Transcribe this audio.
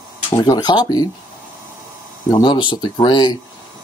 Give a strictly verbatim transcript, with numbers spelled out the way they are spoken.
When we go to copy, you'll notice that the gray